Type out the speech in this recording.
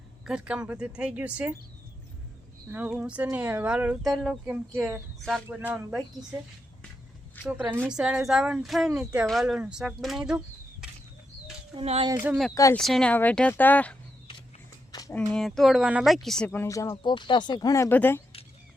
ઘરકામ બધું થઈ ગયું છે. હવે હું છે ને વાલોળ ઉતારી લઉં, કેમ કે શાક બનાવવાનું બાકી છે. છોકરાને નિશાળે જવાનું થાય ને ત્યાં વાલોળનું શાક બનાવી દઉં. અને અહીંયા જો મેં કાલ શેણા વાઢ્યા હતા અને તોડવાના બાકી છે, પણ જેમાં પોપટા છે ઘણા બધા.